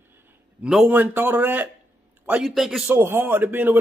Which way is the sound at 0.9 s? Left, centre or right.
Right.